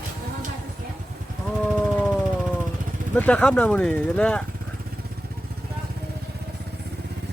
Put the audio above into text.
Oh, meta kham na muni le.